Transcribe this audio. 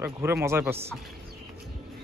ঘুরে মজাই পাচ্ছে।